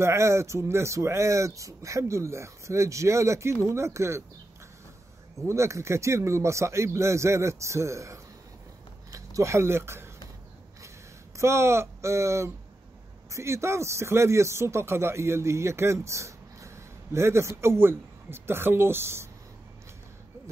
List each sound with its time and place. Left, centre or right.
0.0 s speech: right
5.5 s speech: right
11.3 s speech: right